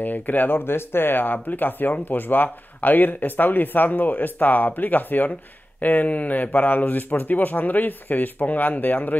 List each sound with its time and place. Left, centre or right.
0.0 s speech: left